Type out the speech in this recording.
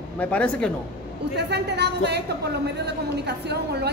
Me parece que no. ¿Usted se ha enterado de esto por los medios de comunicación o lo ha